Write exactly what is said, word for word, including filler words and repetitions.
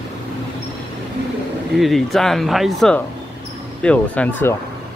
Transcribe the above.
玉里站拍摄六五三次哦。